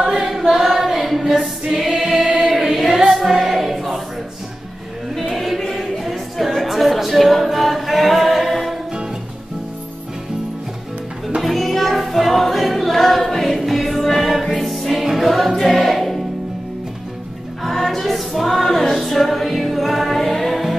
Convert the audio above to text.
In love in mysterious ways. Conference. Maybe it's the touch of a hand. But me, I fall in love with you every single day. I just wanna show you I am.